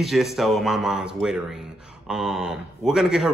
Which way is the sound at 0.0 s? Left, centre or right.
Centre.